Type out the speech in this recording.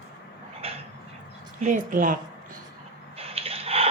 เลขหลัก